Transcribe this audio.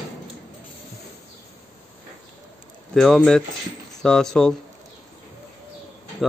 Devam et. Sağ sol.